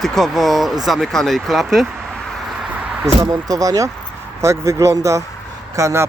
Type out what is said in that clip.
Tykowo zamykanej klapy zamontowania. Tak wygląda kanapa.